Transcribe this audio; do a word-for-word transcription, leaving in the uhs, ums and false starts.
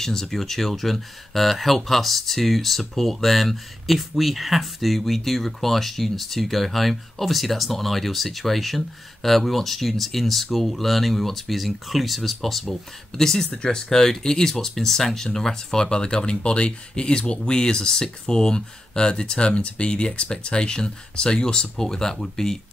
Of your children, uh, help us to support them. If we have to, we do require students to go home. Obviously, that's not an ideal situation. Uh, we want students in school learning. We want to be as inclusive as possible. But this is the dress code. It is what's been sanctioned and ratified by the governing body. It is what we as a sixth form uh, determined to be the expectation. So your support with that would be